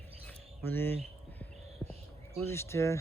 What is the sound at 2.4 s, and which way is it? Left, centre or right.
Speech, centre.